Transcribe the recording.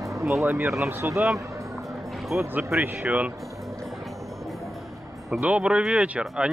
Маломерным судам вход запрещен. Добрый вечер. А